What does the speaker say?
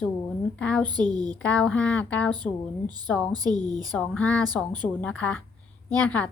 0949590242520 นะคะ เนี่ยค่ะ